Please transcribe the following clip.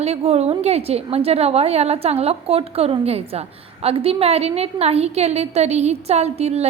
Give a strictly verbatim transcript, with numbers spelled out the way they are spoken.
घोळवून घ्यायचे, म्हणजे रवा याला चांगला कोट करून घ्यायचा. अगदी मॅरिनेट नाही केले तरीही चालतील.